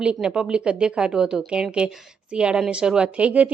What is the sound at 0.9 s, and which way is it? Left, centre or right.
A woman's voice, right.